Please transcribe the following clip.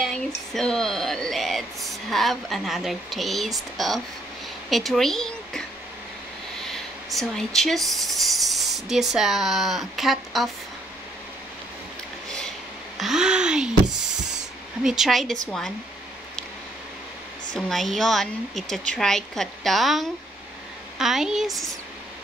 So let's have another taste of a drink. So I choose this cut of ice. Have you tried this one? So ngayon, ito try ko tong ice.